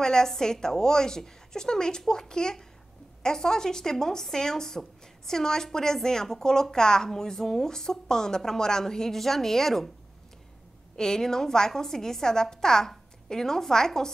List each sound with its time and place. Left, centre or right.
0.0 s a woman's voice: left
11.0 s a woman's voice: centre